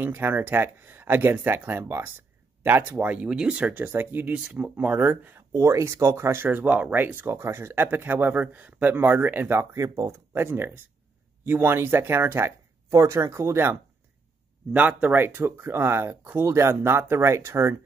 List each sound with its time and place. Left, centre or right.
0.0 s speech: right
3.2 s speech: centre
3.8 s speech: right
4.3 s speech: centre
4.7 s speech: right
5.6 s speech: right
9.8 s speech: right
10.3 s speech: right
12.9 s speech: right
14.7 s speech: right
15.1 s speech: right